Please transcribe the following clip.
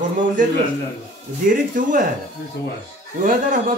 ما ولداتوش؟ لا لا لا. direct هو هذا. هو هذا. وهذا راه.